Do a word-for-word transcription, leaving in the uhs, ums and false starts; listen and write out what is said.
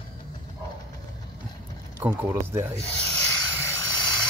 Con cobros de aire.